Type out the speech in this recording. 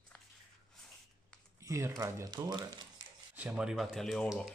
Il radiatore. Siamo arrivati all'Eolo.